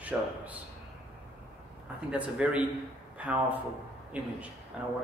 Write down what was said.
shows. I think that's a very powerful image, and I want